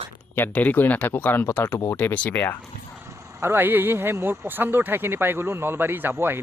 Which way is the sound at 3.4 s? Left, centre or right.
Right.